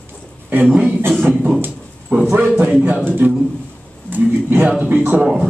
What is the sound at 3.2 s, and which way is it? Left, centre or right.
Speech, right.